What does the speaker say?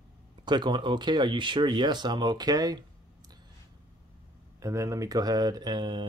Click on OK. Are you sure? Yes, I'm okay. And then let me go ahead and